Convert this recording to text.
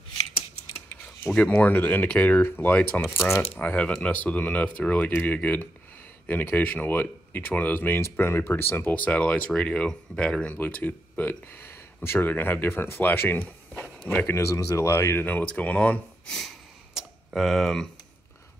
We'll get more into the indicator lights on the front. I haven't messed with them enough to really give you a good indication of what each one of those means. It's going to be pretty simple: satellites, radio, battery, and Bluetooth. But I'm sure they're going to have different flashing mechanisms that allow you to know what's going on.